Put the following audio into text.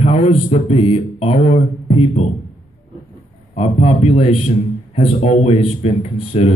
Powers that be, our people, our population has always been considered.